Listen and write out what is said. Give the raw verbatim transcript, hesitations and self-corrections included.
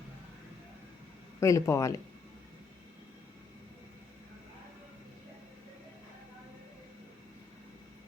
వెళ్ళిపోవాలి.